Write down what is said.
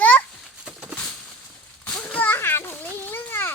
มันคืออาหารของลิงหรือไง